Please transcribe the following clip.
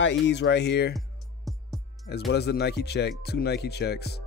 IEs right here, as well as the Nike check, two Nike checks.